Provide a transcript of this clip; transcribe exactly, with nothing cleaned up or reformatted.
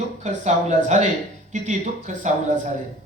दुःख सावला झाले, किती दुःख सावला झाले.